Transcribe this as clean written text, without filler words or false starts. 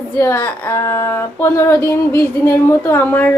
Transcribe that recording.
15 দিন 20 দিনের মতো আমার।